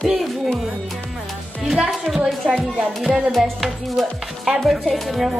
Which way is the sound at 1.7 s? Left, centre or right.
Centre.